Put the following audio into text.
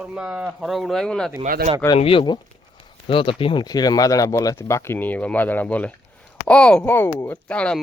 માં હરવડું આવ્યું ના માદણા કરીને વિયો ગયો. જો તો પીહું ખીલે માદણા બોલે, બાકી નહીં એવા માદણા બોલે. ઓ હો તાણા.